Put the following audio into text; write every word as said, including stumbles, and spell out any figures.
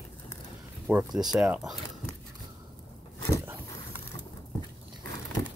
Work this out.